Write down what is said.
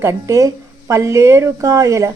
కంటే పల్లేరుకాయల.